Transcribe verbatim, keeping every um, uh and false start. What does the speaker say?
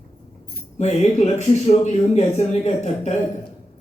मग एक लक्ष श्लोक लिहून घ्यायचं म्हणजे काय थट्टा आहे का?